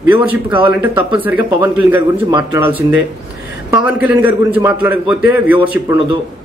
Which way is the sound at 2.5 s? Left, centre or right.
Right.